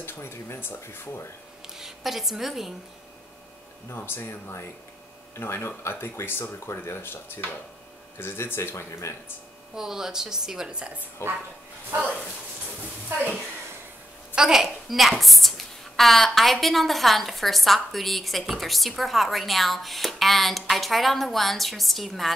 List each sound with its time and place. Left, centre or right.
0.0 s speech: left
1.8 s a woman's voice: centre
3.9 s speech: left
9.8 s a woman's voice: centre
11.2 s speech: left
14.3 s a woman's voice: centre